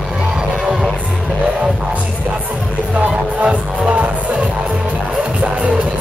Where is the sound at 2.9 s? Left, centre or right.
Right.